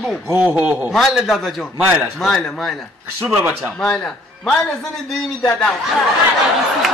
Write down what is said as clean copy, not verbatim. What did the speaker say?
Ҳо, ҳо, ҳо. Майла, дадаҷон. Майлаш. Майла, майла. Хуш бара, бачам. Майла. Майла, зани дуюми дадам.